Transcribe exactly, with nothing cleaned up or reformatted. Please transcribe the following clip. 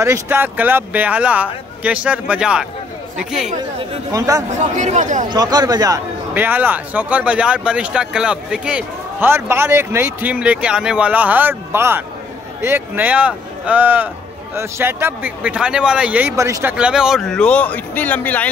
Barista club Behala केसर बाजार, देखिए कौन सा सौकर बाजार, बेहाला सौकर बाजार बरिस्टा क्लब। देखिए हर बार एक नई थीम लेके आने वाला, हर बार एक नया सेटअप बिठाने वाला यही बरिस्टा क्लब है। और लो इतनी लंबी लाइन।